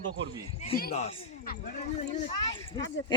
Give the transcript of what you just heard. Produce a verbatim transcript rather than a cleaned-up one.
করবি বিন্দাস।